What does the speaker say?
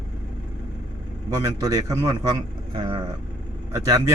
บ่แม่นตัวเลขคำนวณของ อาจารย์เวียง